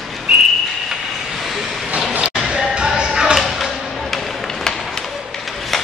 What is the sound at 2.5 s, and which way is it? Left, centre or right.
Music, right.